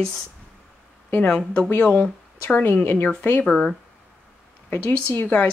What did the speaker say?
You know, the wheel turning in your favor. I do see you guys.